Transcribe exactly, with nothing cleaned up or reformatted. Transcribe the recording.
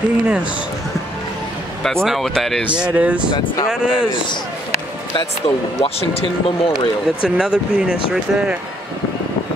Penis. What? That's not what that is. Yeah, it is. yeah, That's not what that is. That's the Washington Memorial. That's another penis right there.